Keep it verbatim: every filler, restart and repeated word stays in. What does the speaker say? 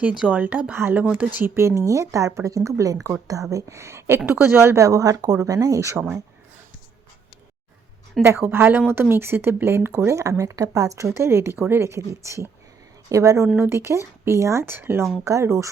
সেই জলটা ভালো মতো চিপে নিয়ে তারপরে কিন্তু ব্লেন্ড করতে হবে। একটুকু জল ব্যবহার করবে না এই সময়। দেখো, ভালো মতো মিক্সিতে ব্লেন্ড করে আমি একটা পাত্রতে রেডি করে রেখে দিচ্ছি। এবার অন্যদিকে পেঁয়াজ, লঙ্কা, রসুন।